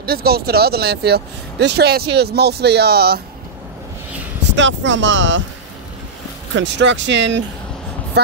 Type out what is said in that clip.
This goes to the other landfill. This trash here is mostly stuff from construction,